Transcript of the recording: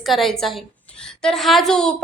करायचा आहे. तर हा जो